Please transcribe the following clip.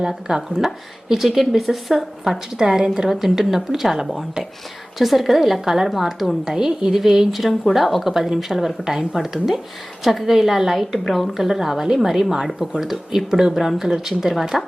లాగా కాకుండా ఈ చికెన్ పీసెస్ పచ్చడి తయారైన తర్వాత తింటున్నప్పుడు చాలా బాగుంటాయి. చూసారు కదా, ఇలా కలర్ మారుతూ ఉంటాయి. ఇది వేయించడం కూడా ఒక 10 నిమిషాల వరకు టైం పడుతుంది. చక్కగా ఇలా light brown colour రావాలి, మరీ మాడిపోకూడదు. ఇప్పుడు బ్రౌన్ కలర్ వచ్చిన తర్వాత